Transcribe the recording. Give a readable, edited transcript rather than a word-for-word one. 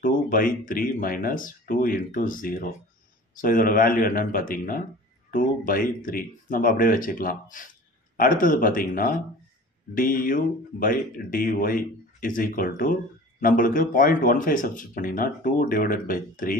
2 by 3 minus 2 into 0. So இதோட value என்னன்னு பார்த்தீங்கன்னா 2 பை 3. நம்ம அப்படியே வச்சுக்கலாம். அடுத்தது பார்த்தீங்கன்னா du by dy is equal to நம்மளுக்கு 0.15 சப்ஸ்டியூட் பண்ணிங்கன்னா 2 divided by 3.